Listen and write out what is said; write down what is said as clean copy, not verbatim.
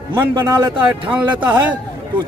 मन बना लेता है, ठान लेता है, तो।